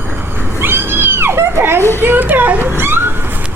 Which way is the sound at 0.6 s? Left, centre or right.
Right.